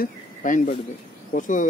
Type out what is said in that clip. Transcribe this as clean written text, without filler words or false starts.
பயன்படுது. கொசு.